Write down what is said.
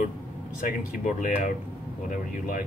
Second keyboard layout, whatever you like.